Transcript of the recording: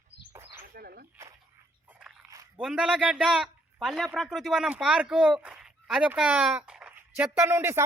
బొందలగడ్డ పల్లె ప్రకృతి వనం పార్కు అదొక చెత్త నుండి.